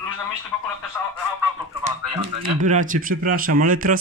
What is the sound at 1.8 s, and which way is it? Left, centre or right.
Speech, centre.